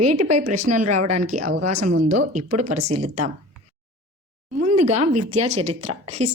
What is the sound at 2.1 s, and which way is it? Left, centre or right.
Speech, right.